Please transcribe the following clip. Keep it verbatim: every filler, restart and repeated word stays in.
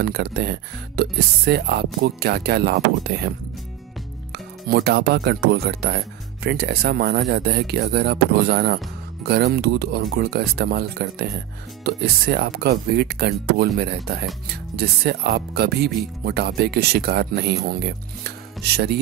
करते हैं तो इससे आपको क्या क्या लाभ होते हैं। मोटापा कंट्रोल करता है। फ्रेंड्स, ऐसा माना जाता है कि अगर आप रोज़ाना गर्म दूध और गुड़ का इस्तेमाल करते हैं तो इससे आपका वेट कंट्रोल में रहता है, जिससे आप कभी भी मोटापे के शिकार नहीं होंगे। शरीर।